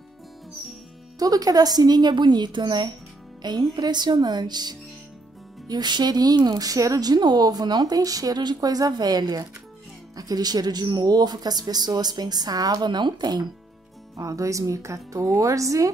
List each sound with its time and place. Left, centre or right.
1.2 s a woman's voice: right
7.1 s speech: right
14.1 s a woman's voice: right